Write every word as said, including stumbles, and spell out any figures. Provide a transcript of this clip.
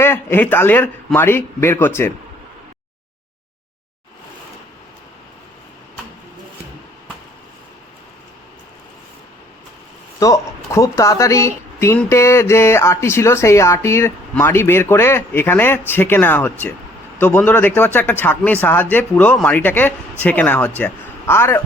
এই তালের মাড়ি বের করছেন। তো খুব তাড়াতাড়ি তিনটে যে আটি ছিল সেই আটির মাড়ি বের করে এখানে ছেঁকে নেওয়া হচ্ছে। তো বন্ধুরা দেখতে পাচ্ছ, একটা ছাঁকনির সাহায্যে পুরো মাড়িটাকে ছেঁকে নেওয়া হচ্ছে। আর।